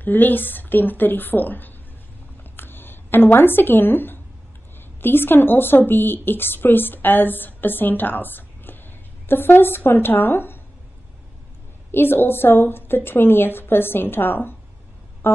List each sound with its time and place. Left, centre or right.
0.0 s a woman's voice: left
2.5 s a sound: left
5.0 s a woman's voice: left
11.9 s a woman's voice: left
15.2 s music: left